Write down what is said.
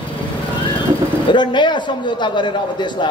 र नयाँ सम्झौता गरेर अब देशलाई।